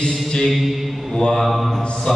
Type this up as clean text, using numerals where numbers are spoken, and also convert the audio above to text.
Cek one.